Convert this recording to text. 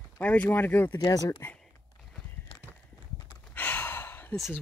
Why would you want to go to the desert? This is